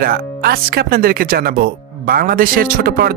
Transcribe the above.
আজকে আপনাদেরকে জানাবো বাংলাদেশের ছোট পর্দা।